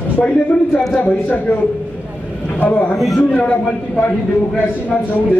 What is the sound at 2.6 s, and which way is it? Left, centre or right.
Speech, left.